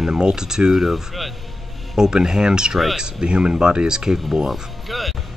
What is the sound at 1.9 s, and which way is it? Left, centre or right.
Speech, centre.